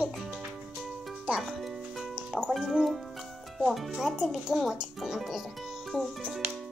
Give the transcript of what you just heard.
Так, походу. О, а это бегемотик написано.